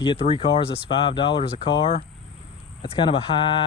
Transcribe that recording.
You get 3 cars, that's $5 a car. That's kind of a high.